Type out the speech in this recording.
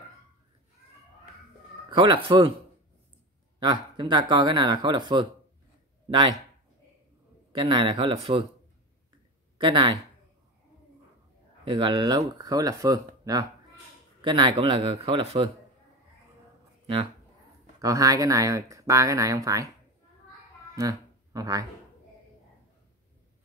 Khối lập phương. Rồi, chúng ta coi cái này là khối lập phương. Đây. Cái này là khối lập phương. Cái này thì gọi là khối lập phương. Đó. Cái này cũng là khối lập phương. Nè. Còn hai cái này, ba cái này không phải. Nè, không phải.